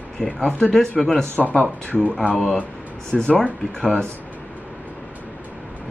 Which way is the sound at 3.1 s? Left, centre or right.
Left.